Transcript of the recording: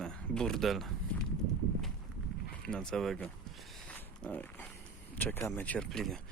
Burdel na całego. No i czekamy cierpliwie.